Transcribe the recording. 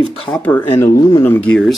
Copper and aluminum gears.